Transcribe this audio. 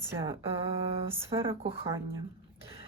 Сфера кохання.